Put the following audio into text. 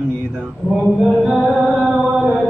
ربنا.